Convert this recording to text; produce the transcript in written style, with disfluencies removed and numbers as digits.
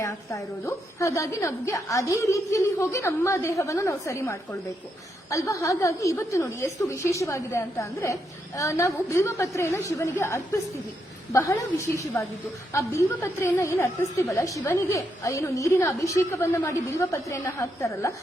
ಆಗ್ತಾ ಇರೋದು. ಹಾಗಾಗಿ ನಮ್ಗೆ ಅದೇ ರೀತಿಯಲ್ಲಿ ಹೋಗಿ ನಮ್ಮ ದೇಹವನ್ನು ನಾವು ಸರಿ ಮಾಡ್ಕೊಳ್ಬೇಕು ಅಲ್ವಾ? ಹಾಗಾಗಿ ಇವತ್ತು ನೋಡಿ ಎಷ್ಟು ವಿಶೇಷವಾಗಿದೆ ಅಂತ ಅಂದ್ರೆ, ನಾವು ಬಿಲ್ವಪತ್ರೆಯನ್ನ ಶಿವನಿಗೆ ಅರ್ಪಿಸ್ತೀವಿ. ಬಹಳ ವಿಶೇಷವಾಗಿದ್ದು ಆ ಬಿಲ್ವಪತ್ರೆಯನ್ನ ಏನ್ ಅರ್ಪಿಸ್ತೀವಲ್ಲ ಶಿವನಿಗೆ, ಏನು ನೀರಿನ ಅಭಿಷೇಕವನ್ನ ಮಾಡಿ ಬಿಲ್ವಪತ್ರೆಯನ್ನ ಹಾಕ್ತಾರಲ್ಲ.